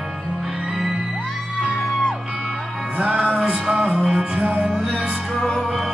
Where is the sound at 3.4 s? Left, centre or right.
Centre.